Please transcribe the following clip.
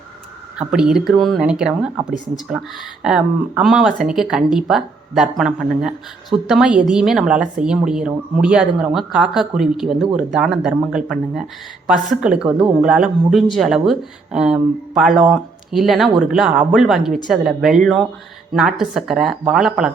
அப்படி இருக்கிறோன்னு நினைக்கிறவங்க அப்படி செஞ்சுக்கலாம். அமாவாசை அன்றைக்கி கண்டிப்பாக தர்ப்பணம் பண்ணுங்கள். சுத்தமாக எதையுமே நம்மளால் செய்ய முடியாதுங்கிறவங்க காக்கா குருவிக்கு வந்து ஒரு தான தர்மங்கள் பண்ணுங்கள். பசுக்களுக்கு வந்து உங்களால் முடிஞ்ச அளவு பழம், இல்லைன்னா 1 கிலோ அவல் வாங்கி வச்சு அதில் வெல்லம், நாட்டு சர்க்கரை, வாழைப்பழம்.